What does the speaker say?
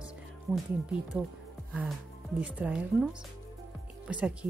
Un tiempito a distraernos. Y pues aquí.